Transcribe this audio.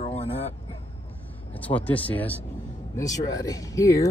Growing up. That's what this is. This right here.